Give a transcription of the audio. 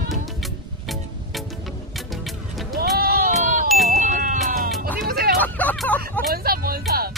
어디 보세요? 원산, 원산.